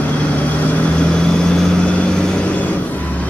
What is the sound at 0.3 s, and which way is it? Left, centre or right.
Vehicle, left.